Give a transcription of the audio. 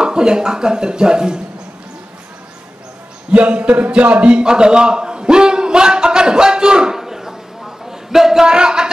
Apa yang akan terjadi? Yang terjadi adalah umat akan hancur, negara akan